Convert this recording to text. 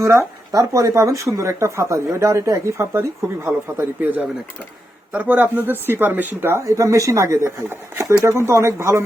বন্ধুরা, তারপরে পাবেন সুন্দর একটা ফাতারি, ওইটা আর এটা একই ফাতারি, খুবই ভালো ফাতারি পেয়ে যাবেন একটা। তারপরে আপনাদের সিপার মেশিনটা, এটা মেশিন আগে দেখাই। তো এটা কিন্তু অনেক ভালো।